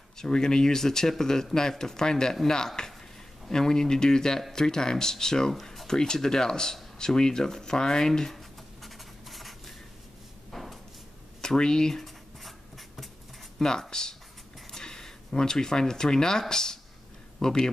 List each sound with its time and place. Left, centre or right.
0.2 s speech: centre
5.5 s speech: centre
8.8 s writing: centre
10.5 s a sound: centre
11.4 s speech: centre
12.0 s writing: centre
13.6 s speech: centre